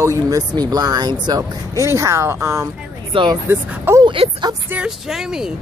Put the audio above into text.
You missed me blind. So anyhow, so this, oh, it's upstairs Jamie.